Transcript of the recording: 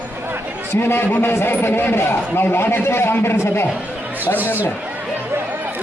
ಶೀಲಾ ಗುಂಡ ಪಲ್ಯಂದ್ರ ನಾವು ಲಾಡ ಕಾಣ್ಬಿಡ್ರಿ ಸದಾ.